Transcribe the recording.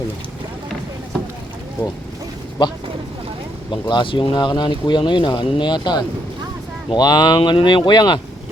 Oh. Bah. Bang klase yung nakakana ni Kuyang na yun ah. Ano na yata? Mukhang ano na yung Kuyang ah.